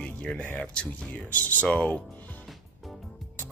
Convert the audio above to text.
A year and a half, 2 years. So